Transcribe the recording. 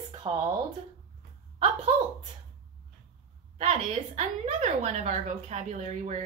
It's called a poult. That is another one of our vocabulary words.